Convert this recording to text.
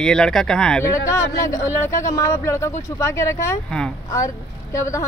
ये लड़का कहाँ है अभी? लड़का अपना लड़का का माँ बाप लड़का को छुपा के रखा है। हाँ। और क्या बता।